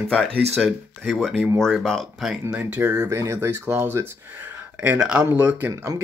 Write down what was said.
In fact, he said he wouldn't even worry about painting the interior of any of these closets. And I'm getting